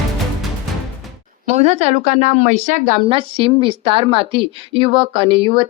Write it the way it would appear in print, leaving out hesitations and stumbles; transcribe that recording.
મહુધા તાલુકાના મહીસા ગામના સીમ વિસ્તારમાંથી યુવક અને યુવતી.